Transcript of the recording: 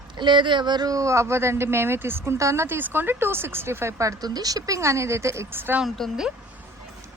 లేదు ఎవరు అవ్వదండి, మేమే తీసుకుంటా అన్నా తీసుకోండి. 265 పడుతుంది. షిప్పింగ్ అనేది అయితే ఎక్స్ట్రా ఉంటుంది.